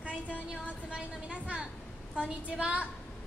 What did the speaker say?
会場にお集まりの皆さん、こんにちは。